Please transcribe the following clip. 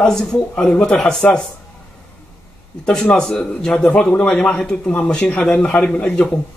تعزفوا على الوتر الحساس. تمشوا ناس جهة دارفور تقول لهم يا جماعة أنتم مهمشين، احنا دايرين نحارب من اجلكم.